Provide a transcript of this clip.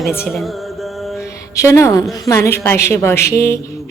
ভেবেছিলেন। শোনো, মানুষ পাশে বসে।